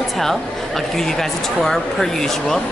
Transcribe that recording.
Hotel. I'll give you guys a tour per usual.